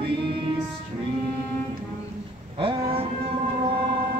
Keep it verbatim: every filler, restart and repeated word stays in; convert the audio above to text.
Streaming, and the